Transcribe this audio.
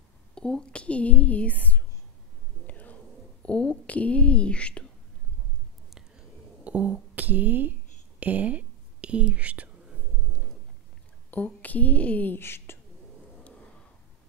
O que é isso? O que é isto? O que é isto? O que é isto?